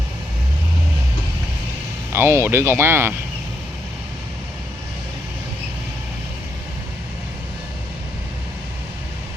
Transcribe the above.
เอาดึงออกมา